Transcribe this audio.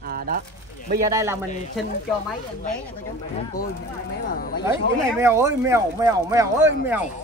Đó. Bây giờ đây là mình xin cho mấy em bé nha cô chú. Cô em bé mà đấy, cái này mèo ơi, mèo, mèo, mèo ơi, mèo.